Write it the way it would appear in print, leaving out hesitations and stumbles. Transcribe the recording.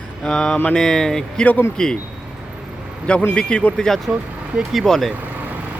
মানে কীরকম কি যখন বিক্রি করতে যাচ্ছ, কে কি বলে?